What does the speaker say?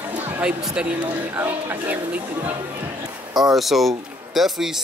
Bible study and all that. I can't relate to that. All right, so definitely.